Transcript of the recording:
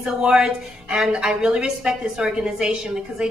Awards, and I really respect this organization because they